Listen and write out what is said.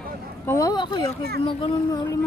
Kawawa kayo, kaya gumaganon na.